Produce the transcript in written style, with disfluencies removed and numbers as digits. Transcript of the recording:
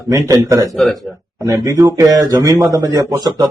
Maintain કરે છે. કરે છે. અને બીજું કે જમીનમાં તમે જે પોષક તત્વો.